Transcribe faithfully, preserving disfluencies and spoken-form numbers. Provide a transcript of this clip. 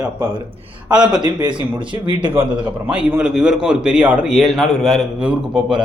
அப்பா அவர். அதை பற்றியும் பேசி முடிச்சு வீட்டுக்கு வந்ததுக்கப்புறமா இவங்களுக்கு இவருக்கும் ஒரு பெரிய ஆர்டர். ஏழு நாள் இவர் வேறு ஊருக்கு போக போகிறார்.